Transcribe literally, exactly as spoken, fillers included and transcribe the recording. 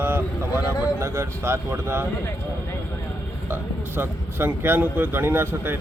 અમારા વડનગર સાત વડના સ- સંખ્યાનું કોઈ ગણી ના શકાય.